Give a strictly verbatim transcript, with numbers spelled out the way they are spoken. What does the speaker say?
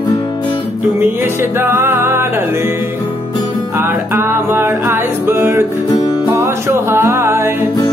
তুমি এসে দাঁড়ালে আর আমার আইসবার্গ অসহায়।